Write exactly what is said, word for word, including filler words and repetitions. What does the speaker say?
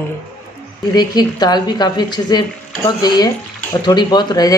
ये देखिए दाल भी काफ़ी अच्छे से पक गई है और थोड़ी बहुत रह जाए।